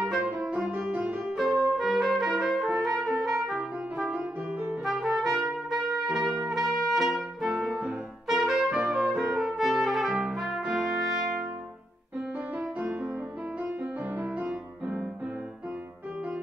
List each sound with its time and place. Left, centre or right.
0.0 s music: centre
1.3 s trumpet: centre
3.0 s music: centre
4.8 s trumpet: centre
6.5 s music: centre
8.3 s trumpet: centre
8.8 s music: centre
10.3 s brass instrument: centre
12.5 s music: right
14.1 s music: right